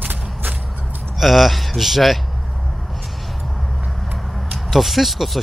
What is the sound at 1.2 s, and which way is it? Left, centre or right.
Speech, centre.